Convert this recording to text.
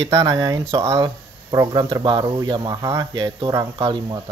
Kita nanyain soal program terbaru Yamaha, yaitu Rangka 5.